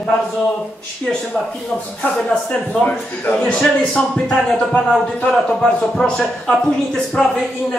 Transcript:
Bardzo śpieszę, ma pilną sprawę następną. Jeżeli są pytania do pana audytora, to bardzo proszę, a później te sprawy inne.